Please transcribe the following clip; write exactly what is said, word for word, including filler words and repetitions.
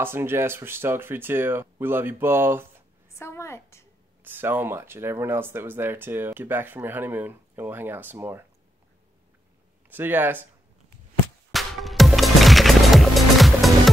Austin and Jess, we're stoked for you too. We love you both. So much. So much. And everyone else that was there too. Get back from your honeymoon and we'll hang out some more. See you guys.